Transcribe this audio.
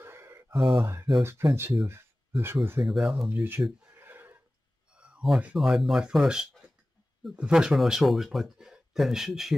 There's plenty of this sort of thing about on YouTube. The first one I saw was by Dennis.